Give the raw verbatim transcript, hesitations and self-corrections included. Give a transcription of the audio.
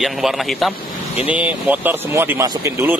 Yang warna hitam, ini motor semua dimasukin dulu.